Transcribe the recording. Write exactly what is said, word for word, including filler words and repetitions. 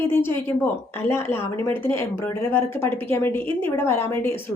ചോദിക്കുമ്പോൾ, അല്ല, ലാവണ്യ മേഡത്തിന് എംബ്രോയിഡറി വർക്ക് പഠിപ്പിക്കാൻ വേണ്ടി ഇന്നിവിടെ വരാൻ വേണ്ടി.